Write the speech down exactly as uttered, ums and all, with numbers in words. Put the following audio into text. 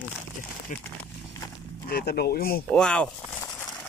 Để ta đổ cho mù. Wow.